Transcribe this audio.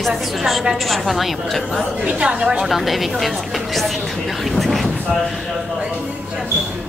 Sürüş uçuşu falan yapacaklar. Oradan da eve gideriz, gidebilirsek tabii artık.